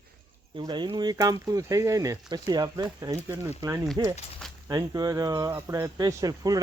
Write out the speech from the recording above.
એવડા એનું એ કામ પૂરું થઈ જાય ને પછી આપણે એન્ચરનું પ્લાનિંગ છે. એન્ચર આપણે સ્પેશિયલ ફૂલ.